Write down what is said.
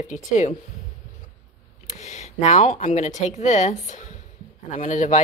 52. Now I'm going to take this and I'm going to divide